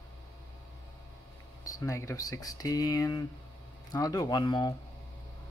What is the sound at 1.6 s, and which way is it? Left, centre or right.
Speech, centre.